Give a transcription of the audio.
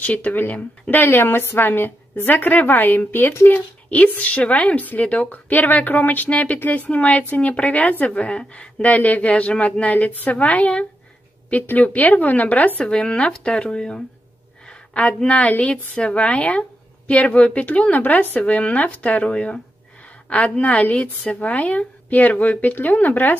Считывали. Далее мы с вами закрываем петли и сшиваем следок. Первая кромочная петля снимается, не провязывая. Далее вяжем 1 лицевая, петлю первую набрасываем на вторую. 1 лицевая, первую петлю набрасываем на вторую. 1 лицевая, первую петлю набрасываем.